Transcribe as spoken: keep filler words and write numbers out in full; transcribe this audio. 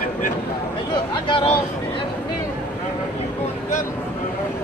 Hey, look, I got off the F M. You going to Dudley?